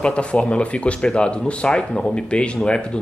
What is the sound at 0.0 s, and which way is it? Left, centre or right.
Speech, left.